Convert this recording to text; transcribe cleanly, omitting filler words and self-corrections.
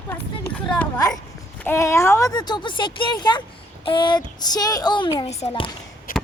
Pasta bir kural var. Havada topu sektirirken şey olmuyor mesela.